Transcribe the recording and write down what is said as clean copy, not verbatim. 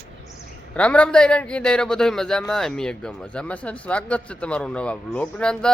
રામ રામ દાયરા, કી દાયરા, બધો મજામાં? એમ એકદમ મજામાં છે. સ્વાગત છે તમારું નવા વ્લોગના અંદર.